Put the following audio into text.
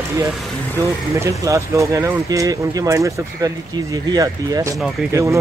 है। जो middle class लोग हैं ना, उनके माइंड में सबसे पहली चीज़ यही आती है नौकरी कि।